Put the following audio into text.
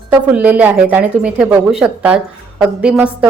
फुललेले आहेत आणि तुम्ही इथे बघू शकता अगदी मस्त.